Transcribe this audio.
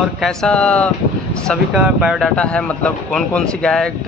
और कैसा सभी का बायोडाटा है, मतलब कौन कौन सी गाय।